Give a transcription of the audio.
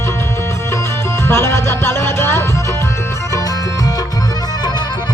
ताले वाजा, ताले वाजा।